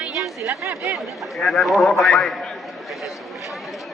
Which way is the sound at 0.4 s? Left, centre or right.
Right.